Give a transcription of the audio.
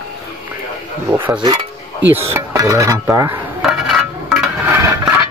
Vou fazer isso. Vou levantar.